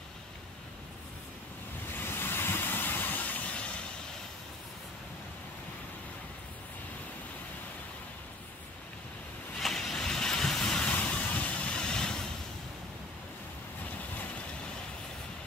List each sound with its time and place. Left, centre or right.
1.9 s vehicle: left
9.6 s vehicle: centre
10.9 s vehicle: left
11.7 s vehicle: centre